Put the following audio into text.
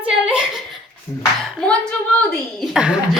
Channel Manju Boudi.